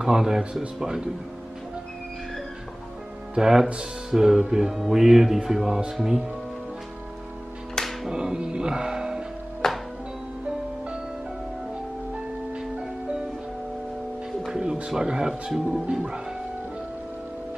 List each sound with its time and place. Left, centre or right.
0.0 s speech: centre
3.3 s speech: centre
7.7 s music: centre
8.1 s music: centre
9.6 s music: centre
12.5 s music: centre
14.5 s music: centre
14.9 s speech: centre